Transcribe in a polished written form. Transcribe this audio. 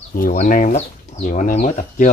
Nhiều anh em lắm, nhiều anh em mới tập chơi.